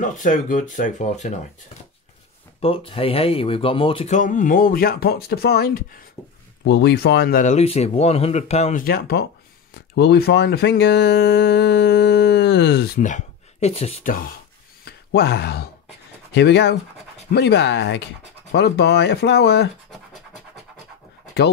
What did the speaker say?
Not so good so far tonight. But hey, hey, we've got more to come, more jackpots to find. Will we find that elusive £100 jackpot? Will we find the fingers? No, it's a star. Wow. Here we go. Money bag, followed by a flower.